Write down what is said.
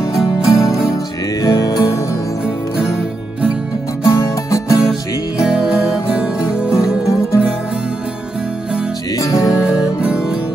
Te amo, te amo, te amo.